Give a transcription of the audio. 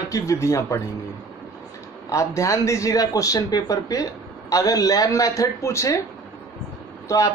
की विधियां पढ़ेंगे। आप ध्यान दीजिएगा क्वेश्चन पेपर पे, अगर लैब मेथड पूछे तो आप।